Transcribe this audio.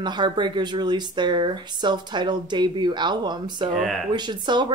The Heartbreakers released their self-titled debut album, so we should celebrate.